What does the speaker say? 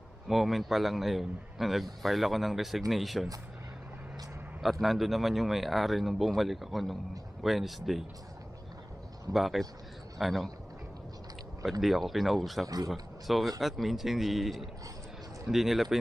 Moment pa lang na yun, na nag-file ako ng resignation. At nandun naman yung may-ari nung bumalik ako nung Wednesday. Bakit, ano, ba't di ako kinausap, di ba? So, that means hindi nila.